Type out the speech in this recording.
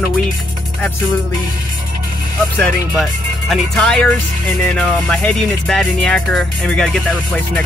A week, absolutely upsetting, but I need tires, and then my head unit's bad in the Acura, and we got to get that replaced next.